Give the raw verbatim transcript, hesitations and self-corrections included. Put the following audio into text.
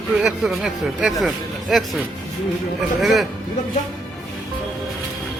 এক সেকেন্ড, এক সেকেন্ড, এক সেকেন্ড, এক সেকেন্ড।